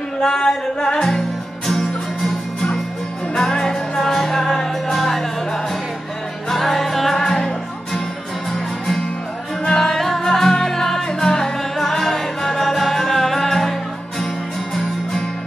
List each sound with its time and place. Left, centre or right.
0.2 s music: centre
7.2 s music: centre
9.7 s music: centre